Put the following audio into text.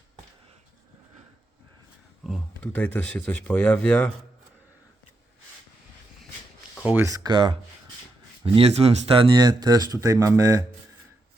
O, tutaj też się coś pojawia. Kołyska w niezłym stanie. Też tutaj mamy.